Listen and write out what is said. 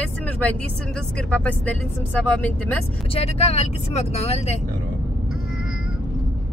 Eisim, išbandysim viską ir pasidalinsim savo mintimis. Čia ką valgysim McDonald'e?